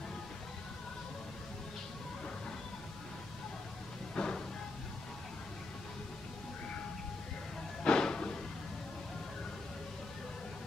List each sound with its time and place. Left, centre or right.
4.1 s music: left
7.8 s music: centre